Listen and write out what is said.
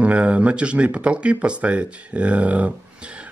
Натяжные потолки поставить.